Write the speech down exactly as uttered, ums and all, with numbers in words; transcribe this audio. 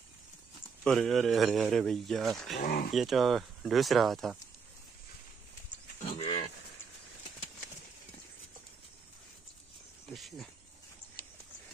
अरे अरे अरे अरे भैया, ये तो ढूस रहा था। देखिए।